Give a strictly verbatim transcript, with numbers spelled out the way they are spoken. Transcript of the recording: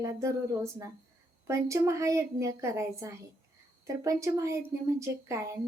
दररोज ना पंचमहायज्ञ करायचा आहे. तर पंचमहायज्ञ म्हणजे काय? आणि